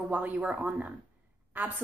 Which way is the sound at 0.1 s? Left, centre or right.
Right.